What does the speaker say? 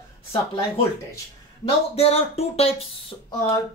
supply voltage. Now there are two types.